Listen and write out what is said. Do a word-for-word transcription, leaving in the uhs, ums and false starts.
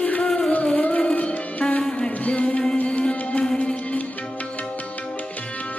আমার জন্য।